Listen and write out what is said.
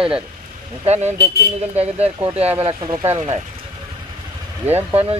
లేదు. ఇంకా నేను తెచ్చిన నిధులు దగ్గర దగ్గర 1,50,00,000 రూపాయలు ఉన్నాయి. ఏం పనులు?